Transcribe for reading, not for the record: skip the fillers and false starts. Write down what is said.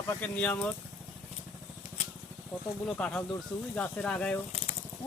পাকের নিয়ামত, কতগুলো কাঁঠাল ধরছে ওই গাছের আগায়ও।